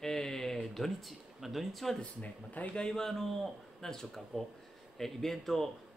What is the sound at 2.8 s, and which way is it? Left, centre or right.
A man's voice, centre.